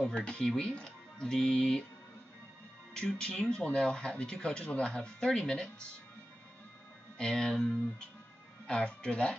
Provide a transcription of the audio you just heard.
Over Kiwi. The two teams will now have, the two coaches will now have 30 minutes, and after that,